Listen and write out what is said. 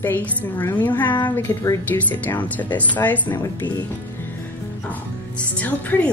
Space and room you have, we could reduce it down to this size and it would be still pretty